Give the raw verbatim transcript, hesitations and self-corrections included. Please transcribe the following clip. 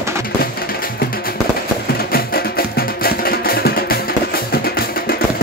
(no speech)